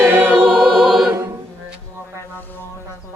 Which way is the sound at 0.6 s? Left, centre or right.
Centre.